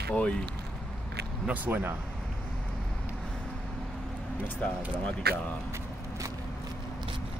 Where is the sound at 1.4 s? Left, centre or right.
Centre.